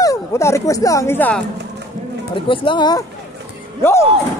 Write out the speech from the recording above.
Puta, request lang, isa. Request lang ha. Yo!